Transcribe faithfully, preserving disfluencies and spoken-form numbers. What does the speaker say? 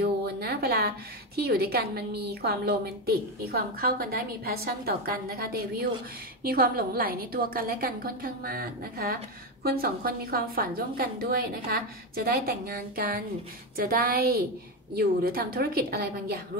โยนนะ เวลาที่อยู่ด้วยกันมันมีความโรแมนติก มีความเข้ากันได้มี passion ต่อกันนะคะ Devil มีความหลงใหลในตัวกันและกันค่อนข้างมากนะคะ คุณสองคนมีความฝันร่วมกันด้วยนะคะ จะได้แต่งงานกัน จะได้ อยู่หรือทำธุรกิจอะไรบางอย่าง